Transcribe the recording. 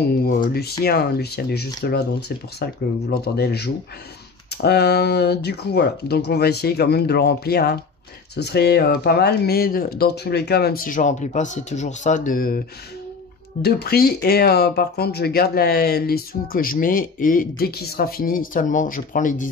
Ou Lucie, hein. Lucie elle est juste là, donc c'est pour ça que vous l'entendez, elle joue. Du coup voilà, donc on va essayer quand même de le remplir, hein. Ce serait pas mal, mais dans tous les cas, même si je ne remplis pas, c'est toujours ça de prix. Et par contre, je garde les sous que je mets et dès qu'il sera fini seulement, je prends les 10.